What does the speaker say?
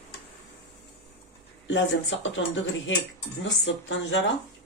لازم سقطهم دغري هيك بنص الطنجرة.